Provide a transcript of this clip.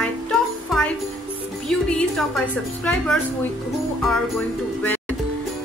My top 5 beauties, top 5 subscribers who are going to win.